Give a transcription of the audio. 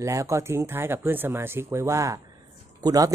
แล้วก็ทิ้งท้ายกับเพื่อนสมาชิกไว้ว่า คุณออฟ